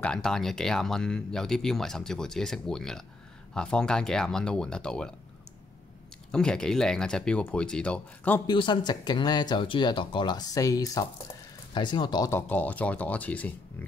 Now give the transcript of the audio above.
簡單嘅，幾廿蚊，有啲錶迷甚至乎自己識換㗎啦。嚇，坊間幾廿蚊都換得到㗎啦。咁其實幾靚啊隻錶個配置都，咁個錶身直徑咧就豬仔度過啦，40。頭先我度一度過，我再度一次先，唔